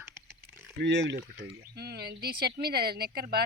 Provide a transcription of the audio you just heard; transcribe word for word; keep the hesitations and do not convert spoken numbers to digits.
నువ్వేం లేకుంటే ఇక. దీ షర్ట్ మీద నెక్కర్ బాగా.